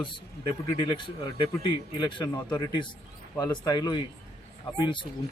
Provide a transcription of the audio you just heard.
Deputy election authorities వాళ్ళ స్థాయిలో ఈ అపీల్స్.